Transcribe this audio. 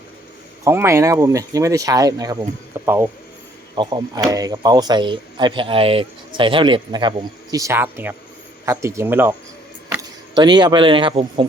ของใหม่นะครับผมเนี่ยยังไม่ได้ใช้นะครับผมกระเป๋า เอาคอมไอกระเป๋าใส่ iPad ใส่แท็บเล็ตนะครับผมที่ชาร์จนะครับพลาสติกยังไม่ลอก ตัวนี้เอาไปเลยนะครับผมผม